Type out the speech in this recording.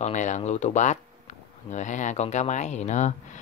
Con này là Lutobat. Người thấy ha, con cá mái thì nó.